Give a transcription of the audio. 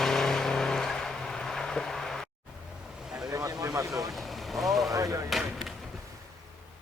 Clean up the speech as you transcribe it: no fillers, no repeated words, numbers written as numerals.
Nie ma co robić. Oj, oj, oj.